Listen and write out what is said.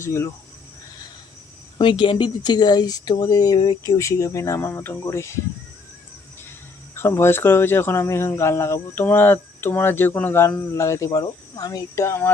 গেলো। আমি গ্যারান্টি দিচ্ছি গাইস, তোমাদের এভাবে কেউ শেখাবে না আমার মতন করে। এখন ভয়েস করা হয়েছে, এখন আমি এখন গান লাগাবো। তোমরা যে কোনো গান লাগাইতে পারো। আমি একটা আমার।